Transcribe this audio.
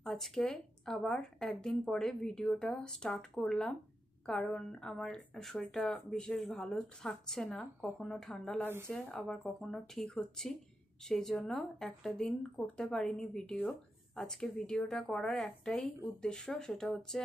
আজকে আবার একদিন পরে ভিডিওটা স্টার্ট করলাম, কারণ আমার শরীরটা বিশেষ ভালো থাকছে না, কখনো ঠান্ডা লাগছে আবার কখনো ঠিক হচ্ছি, সেই জন্য একটা দিন করতে পারিনি ভিডিও। আজকে ভিডিওটা করার একটাই উদ্দেশ্য, সেটা হচ্ছে